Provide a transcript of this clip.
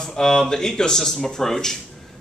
The ecosystem approach.